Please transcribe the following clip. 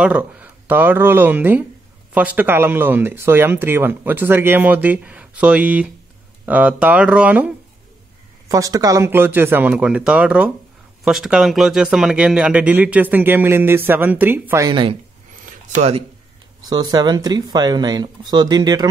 Third రోలో ఉంది, first కాలంలో ఉంది. సో M31 వచ్చేసరికి ఏమవుద్ది? సో ఈ థర్డ్ రో అను ఫస్ట్ కాలం క్లోజ్ చేసామనుకోండి, third row first column close చేస్తే మనకేంది అంటే డిలీట్ చేస్తే ఇంకేం మిగిలింది? 7359. సో అది, సో 7359. సో దీని డిటర్మినెంట్.